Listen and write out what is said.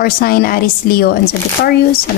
For sign Aries, Leo, and Sagittarius.